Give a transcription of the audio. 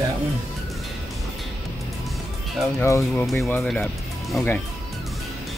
That one. Those holes will be welded up. Okay.